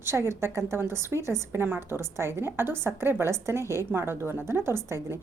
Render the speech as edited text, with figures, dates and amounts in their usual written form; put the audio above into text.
ಆಗಿರ್ತಕ್ಕಂಥ ಒಂದು ಸ್ವೀಟ್ ರೆಸಿಪಿನ ಮಾಡಿ ತೋರಿಸ್ತಾ ಇದ್ದೀನಿ. ಅದು ಸಕ್ಕರೆ ಬಳಸ್ತೇನೆ ಹೇಗೆ ಮಾಡೋದು ಅನ್ನೋದನ್ನು ತೋರಿಸ್ತಾ ಇದ್ದೀನಿ.